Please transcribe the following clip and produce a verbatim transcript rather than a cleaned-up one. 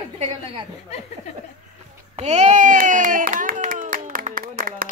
¡Eh! ¡Bravo!